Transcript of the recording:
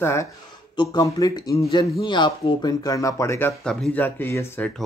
है तो complete engine ही आपको ओपन करना पड़ेगा, तभी जाके ये सेट होगा।